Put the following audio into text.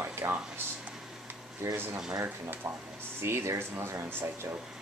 My gosh. Here's an American upon this. See, there's another inside joke.